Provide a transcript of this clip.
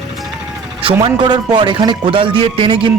সমান করার পর এখানে কোদাল দিয়ে টেনে কিন্তু।